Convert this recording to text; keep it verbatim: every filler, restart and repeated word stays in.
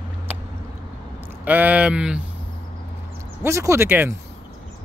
Um, what's it called again?